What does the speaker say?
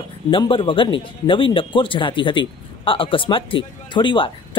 Number વગરની નવી નક્કોર જણાતી હતી. આ અકસ્માતથી થોડીવાર.